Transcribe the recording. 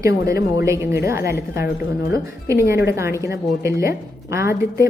ഏറ്റവും കൂടുതൽ മുകളിലേക്ക് അങ്ങ് ഇടുക, അത് അലത്ത് താഴോട്ട് വന്നോളൂ. പിന്നെ ഞാനിവിടെ കാണിക്കുന്ന ബോട്ടിലിൽ ആദ്യത്തെ